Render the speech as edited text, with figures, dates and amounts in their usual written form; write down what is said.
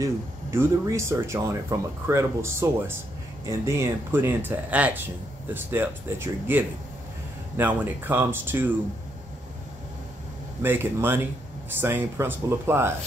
Do the research on it from a credible source and then put into action the steps that you're given. Now, when it comes to making money, same principle applies.